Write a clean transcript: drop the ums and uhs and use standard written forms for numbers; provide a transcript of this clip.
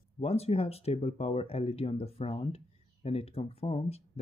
Once you have stable power LED on the front, then it confirms